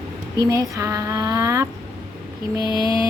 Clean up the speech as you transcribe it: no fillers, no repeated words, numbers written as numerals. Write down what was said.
พี่เมฆครับ พี่เม